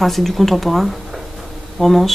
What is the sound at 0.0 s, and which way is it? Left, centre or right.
Speech, centre.